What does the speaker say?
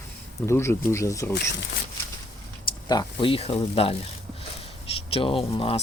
Дуже-дуже зручно. Так, поїхали далі. Що у нас?